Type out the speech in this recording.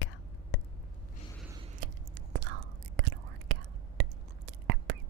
Out. It's all gonna work out. Everything.